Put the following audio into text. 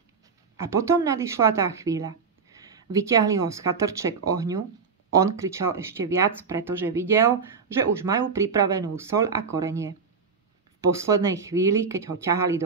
A potom nadišla tá chvíľa. Vyťahli ho z chatrče k ohňu, on kričal ešte viac, pretože videl, že už majú pripravenú soľ a korenie. V poslednej chvíli, keď ho ťahali do